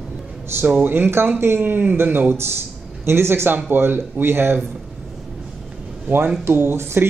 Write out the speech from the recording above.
So in counting the notes, in this example, we have 1, 2, 3.